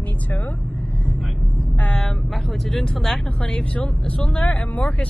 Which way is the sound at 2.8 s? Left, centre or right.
Centre.